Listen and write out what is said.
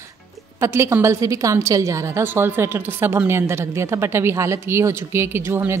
पतले कंबल से भी काम चल जा रहा था। शॉल स्वेटर तो सब हमने अंदर रख दिया था, बट अभी हालत ये हो चुकी है कि जो हमने